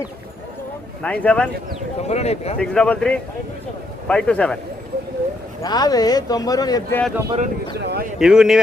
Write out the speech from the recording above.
97633527. కాదు, 92 చెప్తే 92 ఇస్తున్నావా? ఇవి కూడా నీవే.